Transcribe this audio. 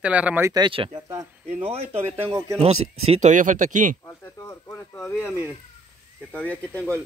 La ramadita hecha. Ya está. Y no, y todavía tengo aquí. No, sí, sí, todavía falta aquí. Falta estos horcones todavía, mire. Que todavía aquí tengo.